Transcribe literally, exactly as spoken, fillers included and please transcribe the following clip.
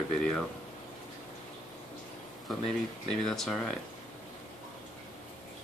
Video, but maybe maybe that's all right.